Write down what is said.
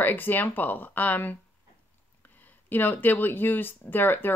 Example, you know, they will use their